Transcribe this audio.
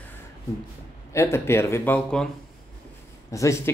Это первый балкон.